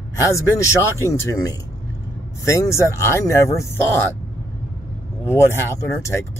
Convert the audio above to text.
has been shocking to me. Things that I never thought would happen or take